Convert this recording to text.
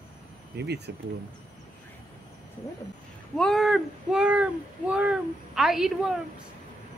Maybe it's a worm. So what? Worm! Worm! Worm! I eat worms.